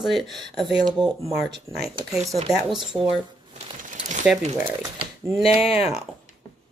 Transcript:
Available March 9th. Okay, so that was for February. Now,